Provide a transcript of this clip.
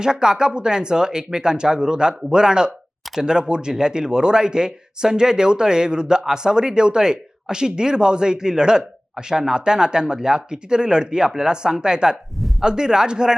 अशा काका पुतण्यांचं एकमेकांच्या विरोधात उभं राहणं. चंद्रपूर जिल्ह्यातील वरोरा इथे संजय देवतळे विरुद्ध आसावरी देवतळे अशी दीर भावजईतली लढत. अशा नात्या नात्यांमधल्या कितीतरी लढती आपल्याला सांगता येतात. अगदी राजघराण्या.